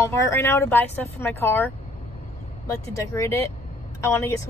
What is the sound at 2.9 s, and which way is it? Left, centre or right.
A woman's voice, centre.